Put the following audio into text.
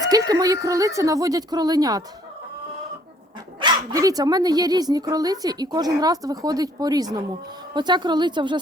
Скільки мої кролиці наводять кроленят? Дивіться, у мене є різні кролиці, і кожен раз виходить по-різному. Оця кролиця вже